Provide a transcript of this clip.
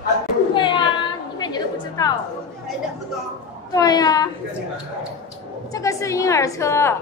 对呀，你看你都不知道。对呀，这个是婴儿车。